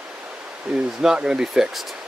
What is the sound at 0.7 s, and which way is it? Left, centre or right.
Speech, centre.